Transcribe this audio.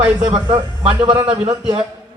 पाहिजे फक्त. मान्यवरांना विनंती आहे.